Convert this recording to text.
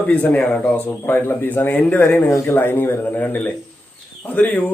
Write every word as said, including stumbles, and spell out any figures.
Piece തന്നെയാണ് കേട്ടോ. Super ആയിട്ടുള്ള പീസാണ്. എൻഡ് വരെ നിങ്ങൾക്ക് ലൈനിങ് വരുന്നുണ്ട്, കണ്ടില്ലേ? അതൊരു.